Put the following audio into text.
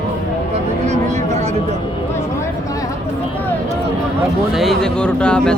এই যে গরুটা।